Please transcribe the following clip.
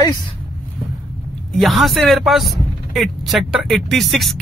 यहाँ से मेरे पास सेक्टर 86।